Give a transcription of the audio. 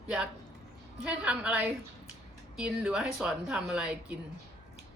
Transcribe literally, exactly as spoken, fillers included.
อยากให้ทำอะไรกินหรือว่าให้สอนทำอะไรกิน